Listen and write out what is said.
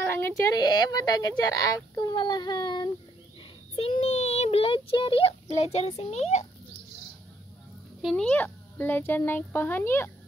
Malah ngejar ya, pada ngejar aku malahan. Sini belajar yuk, belajar sini yuk. Sini yuk, belajar naik pohon yuk.